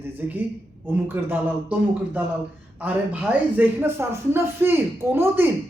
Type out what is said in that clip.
যে কি অমুকের দালাল তমুকের দালাল। আরে ভাই, যেখানে সারসিনা ফির কোনোদিন।